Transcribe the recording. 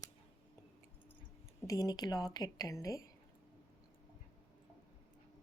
దీనికి లాకెట్ అండి.